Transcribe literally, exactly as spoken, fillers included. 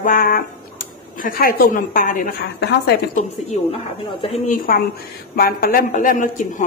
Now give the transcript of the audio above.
ว่า คล้ายๆต้มน้ำปลาเนี่ยนะคะ แต่ถ้าใส่เป็นต้มซีอิ๊วนะคะพี่น้องจะให้มีความหวานปลาแรมปลาแรมแล้วกลิ่นหอม